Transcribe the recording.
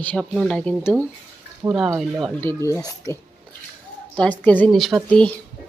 স্বপ্নটা কিন্তু পুরা হইল অলরেডি আজকে। তো আজকে জিনিসপাতি।